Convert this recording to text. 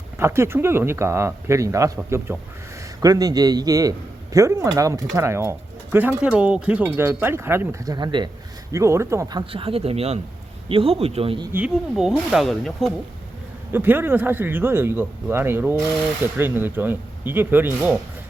바퀴에 충격이 오니까 베어링이 나갈 수밖에 없죠. 그런데 이제 이게 베어링만 나가면 괜찮아요. 그 상태로 계속 이제 빨리 갈아주면 괜찮은데 이걸 오랫동안 방치하게 되면 이 허브 있죠. 이 부분 보고 허브다 하거든요. 허브. 이 베어링은 사실 이거예요. 이거. 이 안에 이렇게 들어있는 거 있죠. 이게 베어링이고.